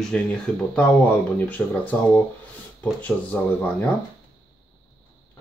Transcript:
Później nie chybotało albo nie przewracało podczas zalewania.